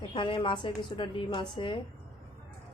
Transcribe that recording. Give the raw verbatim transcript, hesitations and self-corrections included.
এখানে মাছের কিছুটা ডিম আছে।